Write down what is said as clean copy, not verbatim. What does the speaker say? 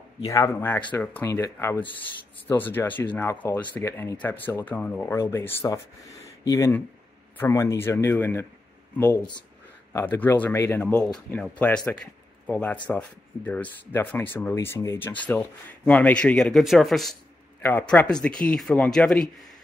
You haven't waxed or cleaned it, I would still suggest using alcohol just to get any type of silicone or oil-based stuff, even from when these are new in the molds. The grills are made in a mold, you know, plastic, all that stuff. There's definitely some releasing agents still. You want to make sure you get a good surface. Prep is the key for longevity.